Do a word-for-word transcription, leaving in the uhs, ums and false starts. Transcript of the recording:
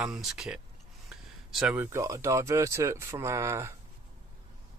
Kit. So we've got a diverter from our